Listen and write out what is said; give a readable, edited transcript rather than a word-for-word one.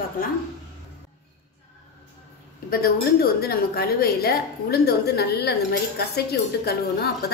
பார்க்கலாம். இப்போ இந்த உளுந்து வந்து நம்ம கழுவையில் உளுந்து வந்து நல்லா அந்த மாதிரி கசக்கி விட்டு கழுவணும். அப்போ தான்.